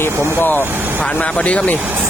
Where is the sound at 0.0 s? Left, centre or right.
Left.